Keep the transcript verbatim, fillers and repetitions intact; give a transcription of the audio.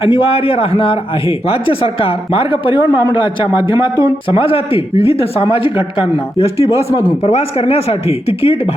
अनिवार्य राहणार आहे. राज्य सरकार मार्ग परिवहन महामंडळाच्या माध्यमातून समाजातील विविध सामाजिक घटकांना एस टी बसमधून प्रवास करण्यासाठी तिकीट.